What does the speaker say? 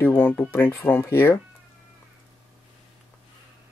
You want to print from here.